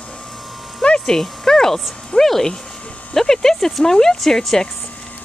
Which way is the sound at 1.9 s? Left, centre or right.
Centre.